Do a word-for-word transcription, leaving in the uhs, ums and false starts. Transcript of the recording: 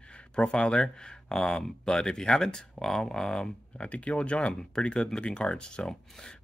profile there. Um, but if you haven't, well, um, I think you'll enjoy them. Pretty good looking cards. So.